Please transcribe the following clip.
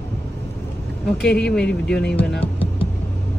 वो कह रही है मेरी वीडियो नहीं बनाओ।